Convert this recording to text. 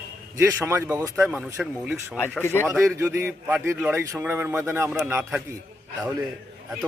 যে সমাজ ব্যবস্থায় মানুষের মৌলিক সমস্যা সমাজের যদি পার্টির লড়াই সংগ্রামের ময়দানে আমরা না থাকি, তাহলে এত।